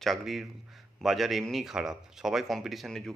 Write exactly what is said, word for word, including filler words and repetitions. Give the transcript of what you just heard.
চাকরির বাজার এমনিই খারাপ, সবাই কম্পিটিশানের যুগ।